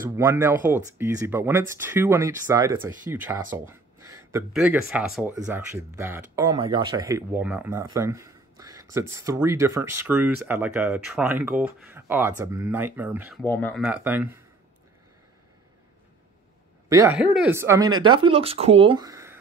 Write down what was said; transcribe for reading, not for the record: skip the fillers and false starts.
One nail hole, it's easy, but when it's two on each side, it's a huge hassle. The biggest hassle is actually that. Oh my gosh, I hate wall mounting that thing. Because it's three different screws at like a triangle. Oh, it's a nightmare wall mounting that thing. But yeah, here it is. I mean, it definitely looks cool.